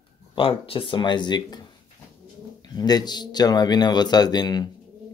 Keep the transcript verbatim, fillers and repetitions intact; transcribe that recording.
Ba, ce să mai zic? Deci, cel mai bine învățați din.